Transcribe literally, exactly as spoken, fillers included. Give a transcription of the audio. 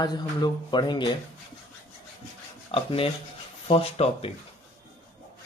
आज हम लोग पढ़ेंगे अपने फर्स्ट टॉपिक।